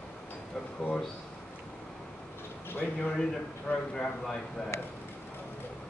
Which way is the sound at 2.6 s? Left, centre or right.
Left.